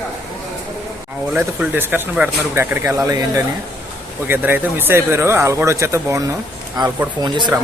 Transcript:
మా వాళ్ళు అయితే ఫుల్ డిస్కషన్ పెడుతున్నారు ఇప్పుడు ఎక్కడికి వెళ్ళాలో ఏంటని. ఒక ఇద్దరు అయితే మిస్ అయిపోయారు, వాళ్ళు కూడా వచ్చేస్తే బాగుండు. వాళ్ళు కూడా ఫోన్ చేసి.